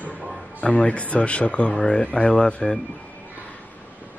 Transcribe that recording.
I'm like so shook over it. I love it.